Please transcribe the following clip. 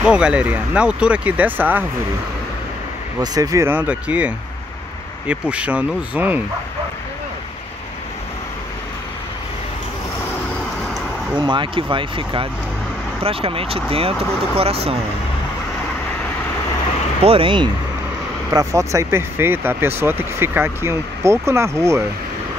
Bom, galerinha, na altura aqui dessa árvore, você virando aqui e puxando o zoom, o Mac vai ficar praticamente dentro do coração. Porém, para a foto sair perfeita, a pessoa tem que ficar aqui um pouco na rua.